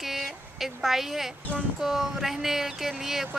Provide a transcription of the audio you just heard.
के एक भाई है, उनको रहने के लिए कोई।